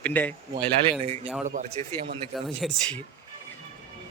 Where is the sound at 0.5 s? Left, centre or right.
Right.